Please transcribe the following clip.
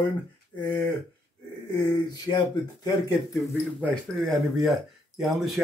Oyun şey yaptı, terk etti başta, yani bir yanlış.